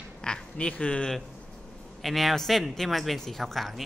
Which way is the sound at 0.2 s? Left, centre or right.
Centre.